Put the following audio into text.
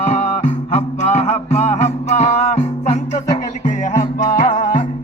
ಹಬ್ಬ ಹಬ್ಬ ಹಬ್ಬ, ಸಂತಸ ಕಲಿಕೆಯ ಹಬ್ಬ.